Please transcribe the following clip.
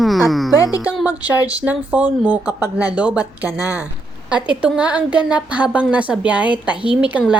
At pwede kang mag-charge ng phone mo kapag nalobat ka na. At ito nga ang ganap habang nasa biyahe, tahimik ang